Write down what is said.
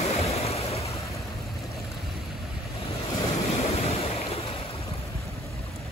(no speech)